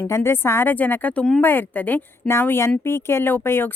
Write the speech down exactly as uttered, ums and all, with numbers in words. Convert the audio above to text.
ಅಂದರೆ ಸಾರಜನಕ ತುಂಬ ಇರ್ತದೆ. ನಾವು N P K ಎಲ್ಲ ಉಪಯೋಗಿಸ್.